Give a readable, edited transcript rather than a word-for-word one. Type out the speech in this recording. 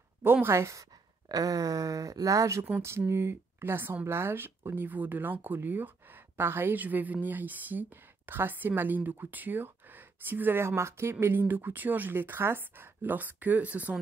Bon bref, là je continue l'assemblage au niveau de l'encolure. Pareil, je vais venir ici tracer ma ligne de couture. Si vous avez remarqué, mes lignes de couture, je les trace lorsque ce sont